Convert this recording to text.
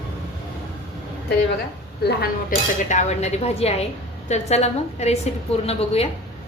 तर हे बघा, लहान मोठ्या सगळ्यात आवडणारी भाजी आहे. तर चला मग रेसिपी पूर्ण बघूया.